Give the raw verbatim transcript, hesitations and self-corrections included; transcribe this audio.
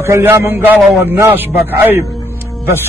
يا من قالوا الناس بك عيب بس.